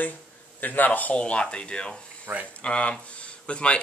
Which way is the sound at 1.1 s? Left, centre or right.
Left.